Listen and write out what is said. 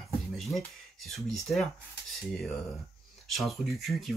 Vous imaginez, c'est sous blister, c'est un trou du cul qui